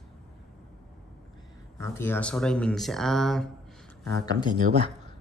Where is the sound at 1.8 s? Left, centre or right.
Centre.